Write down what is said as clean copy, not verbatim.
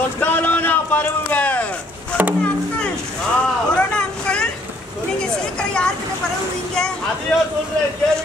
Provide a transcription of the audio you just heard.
தொட்டாலும் நான் பரவுவேன். Corona uncle, நீங்க சீக்கிரம் யார்கிட்ட பரவுவீங்க? அதையோ சொல்றேன் கேளு.